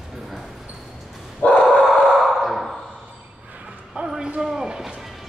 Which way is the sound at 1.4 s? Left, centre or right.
Left.